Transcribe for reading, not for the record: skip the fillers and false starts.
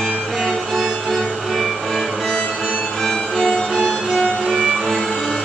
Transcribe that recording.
(no speech)